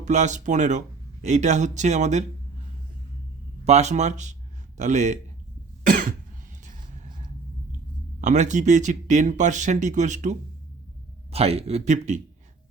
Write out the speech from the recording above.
Plus 15, এইটা হচ্ছে আমাদের পাস মার্কস। তাহলে আমরা কি পেয়েছি? 10% equals to 50।